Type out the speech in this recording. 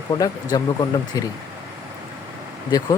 Product jumbo condom 3। দেখুন।